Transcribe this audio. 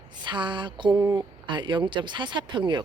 0.44평이요.